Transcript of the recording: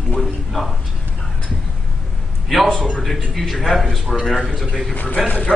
Would not. He also predicted future happiness for Americans if they could prevent the